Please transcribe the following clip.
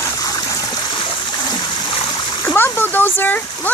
Come on, bulldozer.